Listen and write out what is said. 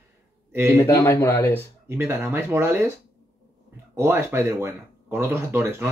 Y metan a Miles Morales. Y metan a Miles Morales o a Spider-Gwen, con otros actores, ¿no?